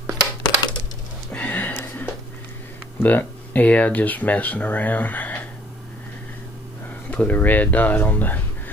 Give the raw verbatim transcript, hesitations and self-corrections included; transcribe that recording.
But yeah, just messing around. Put a red dot on the